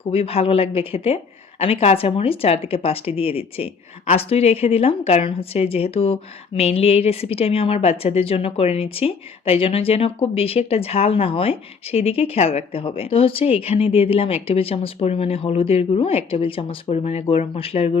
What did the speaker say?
খুবই ভালো লাগবে খেতে। আমি কাঁচামরিচ 4 থেকে 5টি দিয়ে দিচ্ছি। আস্তই রেখে দিলাম, কারণ হচ্ছে যেহেতু মেইনলি এই রেসিপিটা আমি আমার বাচ্চাদের জন্য করে নিচ্ছি, তাই জন্য যেন খুব বেশি একটা ঝাল না হয় সেই দিকে খেয়াল রাখতে হবে। তো হচ্ছে এখানে দিয়ে দিলাম 1 টেবিল চামচ পরিমাণে হলুদের গুঁড়ো, 1 টেবিল চামচ পরিমাণে গরম মশলার গুঁড়ো।